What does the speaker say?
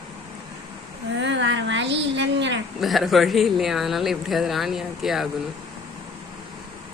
வேற வழி இல்லைங்கிறேன். வேற வழி இல்லையா? அதனால எப்படியாவது ராணி ஆக்கியே ஆகணும்.